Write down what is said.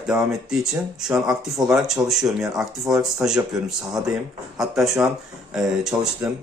Devam ettiği için şu an aktif olarak çalışıyorum. Yani aktif olarak staj yapıyorum. Sahadayım. Hatta şu an çalıştığım